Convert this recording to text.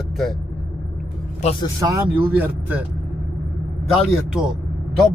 Pa se sami uvjerite da li je to dobar.